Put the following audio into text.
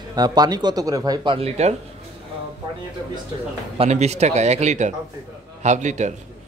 পানি কত করে ভাই পার লিটার? পানি এটা 20 টাকা। পানি 20 টাকা 1 litre, half litre.